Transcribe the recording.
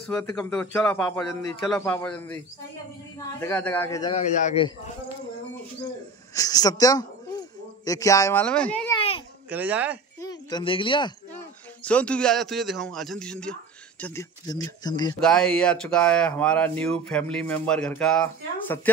कम तो चलो पापा जल्दी, चलो पापा जल्दी, जगह जगह के जगह के जाके। सत्यम ये क्या है मालूम है? कलेजा है। तुमने देख लिया? सोन तू भी आजा, तुझे दिखाऊं। जल्दी जल्दी जल्दी जल्दी जल्दी। गाय ये आ चुका है हमारा new family member घर का सत्यम।